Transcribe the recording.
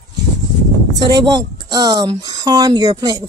So they won't harm your plant.